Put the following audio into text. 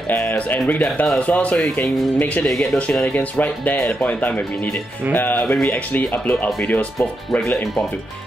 And ring that bell as well, so you can make sure that you get those shenanigans right there at the point in time when we need it. When we actually upload our videos, both regular and impromptu.